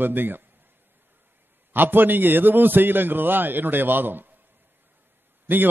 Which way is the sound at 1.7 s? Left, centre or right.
Right.